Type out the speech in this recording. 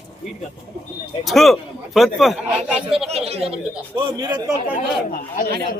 ಥು, ಪೋ. మీరు.